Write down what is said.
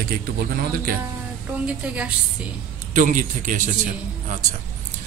থেকে একটু বলবেন আমাদেরকে? টঙ্গী থেকে আসছি। টঙ্গী থেকে এসেছেন, আচ্ছা।